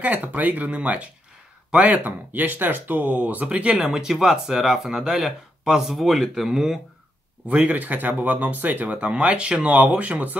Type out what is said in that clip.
Это проигранный матч. Поэтому я считаю, что запредельная мотивация Рафы Надаля позволит ему выиграть хотя бы в одном сете в этом матче. Ну а в общем и целом,